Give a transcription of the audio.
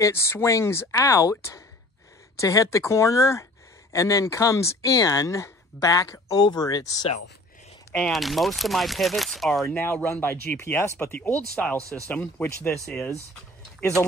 It swings out to hit the corner and then comes in back over itself. And most of my pivots are now run by GPS, but the old style system, which this is, is a